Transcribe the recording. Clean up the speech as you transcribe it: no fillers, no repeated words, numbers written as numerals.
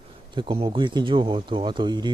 結構目撃情報と、あと遺留。